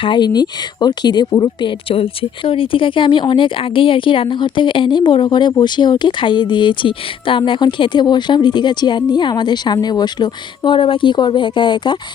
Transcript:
খাইনি, ওর খিদে পুরো পেট চলছে। তো ঋতিকাকে আমি অনেক আগেই আর কি রান্নাঘর থেকে এনে বড় করে বসিয়ে ওকে খাইয়ে দিয়েছি। তো আমরা এখন খেতে বসলাম, ঋতিকা চেয়ার নিয়ে আমাদের সামনে বসলো। ঘরে বা কী করবে একা একা।